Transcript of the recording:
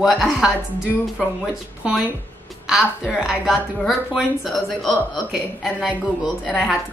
What I had to do from which point after I got through her point. So I was like, oh, okay. And I Googled and I had to